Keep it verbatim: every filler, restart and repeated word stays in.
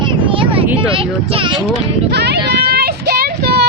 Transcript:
ઈ દરિયો તો જો.